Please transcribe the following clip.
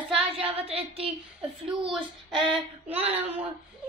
هسه شافت عندي فلوس وأنا.